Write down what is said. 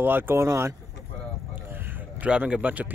A lot going on. Driving a bunch of